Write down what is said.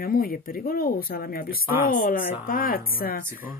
Mia moglie è pericolosa, la mia pistola è pazza.